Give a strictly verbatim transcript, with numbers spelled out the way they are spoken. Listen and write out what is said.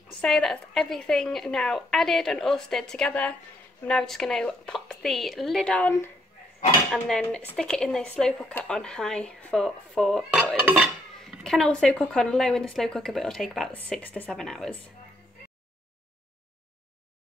So that's everything now added and all stirred together. I'm now just gonna pop the lid on and then stick it in the slow cooker on high for four hours. Can also cook on low in the slow cooker, but it'll take about six to seven hours.